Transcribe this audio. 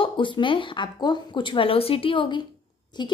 उसमें आपको कुछ वेलोसिटी होगी, ठीक है।